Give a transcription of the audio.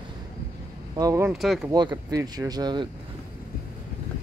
Well, we're going to take a look at features of it.